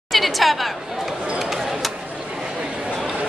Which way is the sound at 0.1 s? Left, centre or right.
Centre.